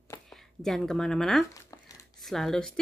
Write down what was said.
Jangan kemana-mana, selalu stay.